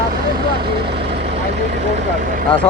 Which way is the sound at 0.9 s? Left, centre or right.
Right.